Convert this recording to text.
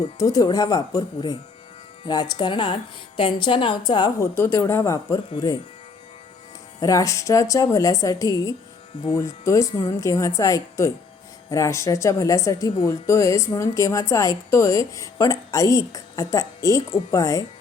होतो तेवढा वापर पुरे. राजकारणात त्यांच्या नावचा होतो तेवढा वापर पुरे. राष्ट्राच्या भल्यासाठी बोलतोयस म्हणून केव्हाचा ऐकतोय, राष्ट्राच्या भल्यासाठी बोलतोयस म्हणून केव्हाचा ऐकतोय, पण ऐक आता एक उपाय.